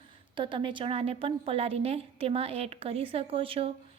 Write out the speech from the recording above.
તો તમે ચણાને પણ પલાળીને તેમાં એડ કરી શકો છો.